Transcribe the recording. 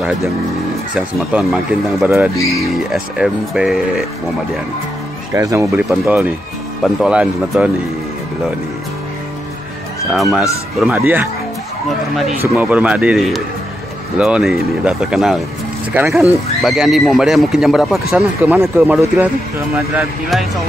Rahajeng siang semeton, mangkin yang berada di SMP Muhammadiyah. Sekarang saya mau beli pentol nih, pentolan semeton nih, beliau nih. Sama Mas Permadi ya? Sukmo Permadi. Sukmo Permadi nih. Beliau nih, ini udah terkenal. Sekarang kan bagian di Muhammadiyah mungkin jam berapa ke sana? Ke mana? Ke Madotila tuh? Ke Madotila insya Allah.